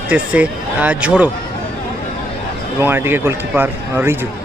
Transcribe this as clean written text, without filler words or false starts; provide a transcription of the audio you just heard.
এসছে ঝোড়ো এবং আরেকদিকে গোলকিপার রিজু।